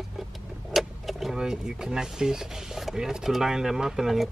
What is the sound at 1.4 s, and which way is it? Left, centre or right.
Speech, centre.